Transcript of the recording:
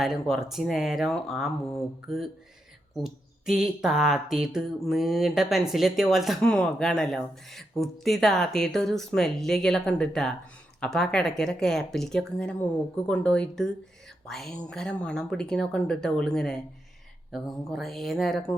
കുറച്ച് നേരം ആ മൂക്ക് കുത്തി താത്തിയിട്ട് നീണ്ട പെൻസിലെത്തിയ പോലത്തെ മുഖമാണല്ലോ, കുത്തി താത്തിയിട്ട് ഒരു സ്മെല്ലൊക്കെ ഉണ്ടിട്ടാ. അപ്പോൾ ആ കിടക്കര ക്യാപ്പിലേക്കൊക്കെ ഇങ്ങനെ മൂക്ക് കൊണ്ടുപോയിട്ട് ഭയങ്കര മണം പിടിക്കണൊക്കെ ഉണ്ട് കേട്ടോ ഓളിങ്ങനെ. കുറേ നേരമൊക്കെ.